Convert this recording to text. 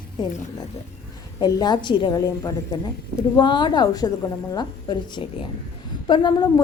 എന്നുള്ളത്. എല്ലാ ചീരകളെയും പോലെ തന്നെ ഒരുപാട് ഔഷധ ഗുണമുള്ള ഒരു ചെടിയാണ്. അപ്പം നമ്മൾ.